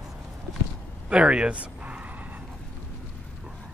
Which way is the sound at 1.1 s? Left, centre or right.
Centre.